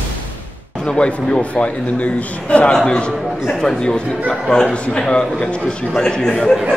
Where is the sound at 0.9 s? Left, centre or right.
Left.